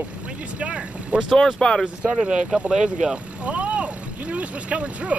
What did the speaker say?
When did you start? We're storm spotters. It started a couple days ago. Oh, you knew this was coming through.